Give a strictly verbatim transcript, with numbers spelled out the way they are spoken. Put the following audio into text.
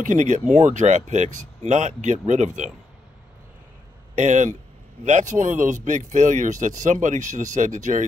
Looking to get more draft picks, not get rid of them. And that's one of those big failures that somebody should have said to Jerry.